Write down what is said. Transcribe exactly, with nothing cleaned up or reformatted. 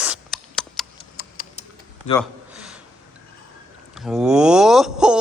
જો, ઓહો.